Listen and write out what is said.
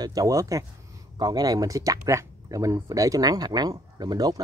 chậu ớt ha. Còn cái này mình sẽ chặt ra rồi mình để cho nắng thật nắng rồi mình đốt nó.